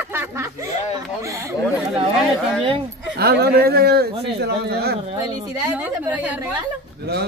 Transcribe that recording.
Felicidades, A la One también. Ah, no, esa sí se la vamos a dar. Felicidades, dice, pero ¿y el regalo?